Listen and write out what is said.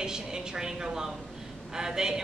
And training alone. They